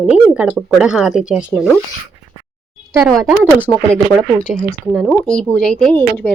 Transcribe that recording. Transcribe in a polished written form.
గడపకు కూడా హారతి ఇచ్చేస్తున్నాను. తర్వాత తులసి మొక్క దగ్గర కూడా పూజ చేసేసుకున్నాను. ఈ పూజ అయితే కొంచెం.